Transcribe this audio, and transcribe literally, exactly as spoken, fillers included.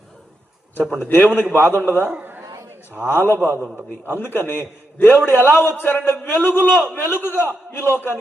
చెప్పండి, దేవునికి బాధ ఉండదా? చాలా బాధ ఉంటది. అందుకని దేవుడు ఎలా వచ్చారంటే వెలుగులో, వెలుగుగా ఈ లోకానికి.